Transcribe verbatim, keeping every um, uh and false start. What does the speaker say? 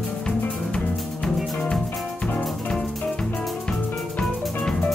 (no speech)